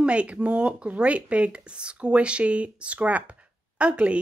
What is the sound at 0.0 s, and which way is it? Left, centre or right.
Speech, right.